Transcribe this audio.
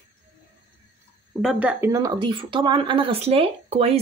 ببدأ ان أنا اضيفه. طبعا أنا غسلاه كويس.